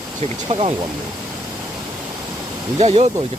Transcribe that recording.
저기 차가운 것 같네. 이제 여도 이제.